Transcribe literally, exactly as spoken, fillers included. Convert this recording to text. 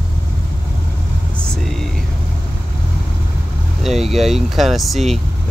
Let's see. There you go. You can kinda see.